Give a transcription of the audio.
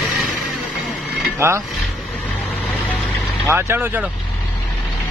हाँ हाँ चलो चलो।